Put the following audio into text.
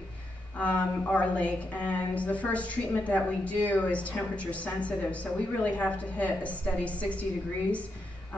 our lake, and the first treatment that we do is temperature sensitive. So we really have to hit a steady 60 degrees.